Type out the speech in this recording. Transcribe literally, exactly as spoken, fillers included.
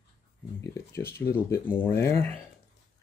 And give it just a little bit more air.